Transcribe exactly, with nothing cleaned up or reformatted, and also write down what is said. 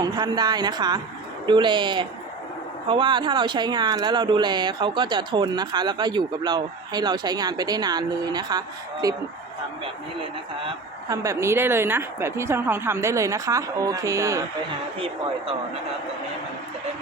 ของท่านได้นะคะ ดูแล เพราะว่าถ้าเราใช้งานแล้วเราดูแลเขาก็จะทนนะคะ แล้วก็อยู่กับเราให้เราใช้งานไปได้นานเลยนะคะคลิป ทำแบบนี้เลยนะครับ ทำแบบนี้ได้เลยนะ แบบที่ช่างทองทำได้เลยนะคะ โอเค จะไปหาที่ปล่อยต่อนะครับ ตรงนี้มันจะได้